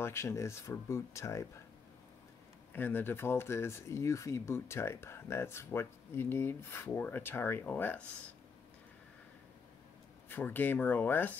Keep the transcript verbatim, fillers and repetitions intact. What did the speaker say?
Selection is for boot type, and the default is U E F I boot type. That's what you need for Atari O S. For Gamer O S,